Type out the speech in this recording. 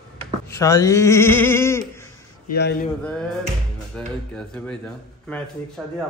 शाह जी, या अली मदद। कैसे भाईजान? मैं ठीक शाह जी।